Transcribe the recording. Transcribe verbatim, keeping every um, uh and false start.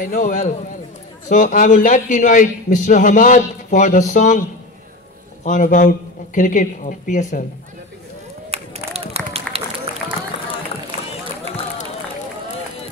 I know well. So I would like to invite Mister Hamad for the song on about cricket of P S L.